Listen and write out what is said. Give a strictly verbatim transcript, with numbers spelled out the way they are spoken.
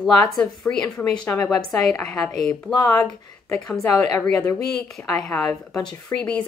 Lots of free information on my website. I have a blog that comes out every other week. I have a bunch of freebies.